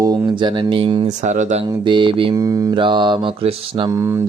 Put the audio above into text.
ওং জননীং সারদাং দেবীং রামকৃষ্ণং।